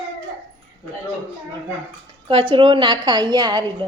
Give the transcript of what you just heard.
કચરો નાખા. અહીંયા આ રીડર.